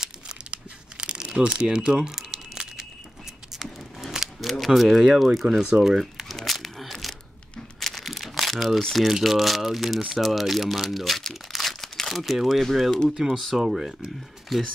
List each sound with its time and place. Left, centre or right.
0.0 s crumpling: centre
4.0 s speech: centre
5.6 s speech: right
5.9 s speech: centre
6.3 s crumpling: centre
8.9 s speech: centre
13.1 s speech: centre
13.4 s speech: centre